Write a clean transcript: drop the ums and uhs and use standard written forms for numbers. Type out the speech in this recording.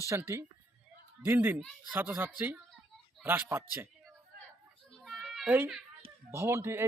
প্রতিষ্ঠানটি দিন দিন ছাত্রছাত্রী হ্রাস পাচ্ছে। এই ভবনটি।